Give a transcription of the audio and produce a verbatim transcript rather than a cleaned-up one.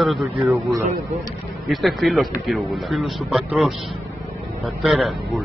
Ξέρω τον κύριο Γούλα. Είστε φίλος του κύριου Γούλα. Φίλος του πατρός, του πατέρα Γούλα.